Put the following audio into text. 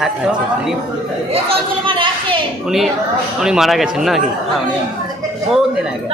উনি উনি মারা গেছেন না কি? হ্যাঁ, উনি বহুদিন আগে।